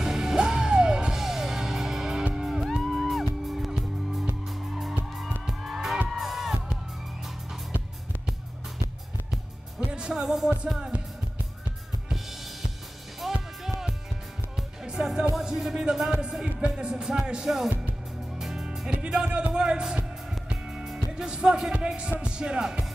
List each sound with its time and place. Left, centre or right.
0.0 s music: centre
5.5 s music: centre
9.9 s music: centre
13.2 s music: centre
21.7 s heart sounds: centre
22.2 s music: centre